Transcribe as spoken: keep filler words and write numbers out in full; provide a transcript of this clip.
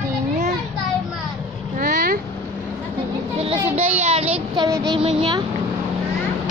Ini. Hah? Sudah sudah ya, Alik cari diamondnya.